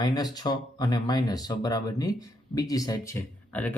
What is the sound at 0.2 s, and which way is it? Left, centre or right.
Speech, centre.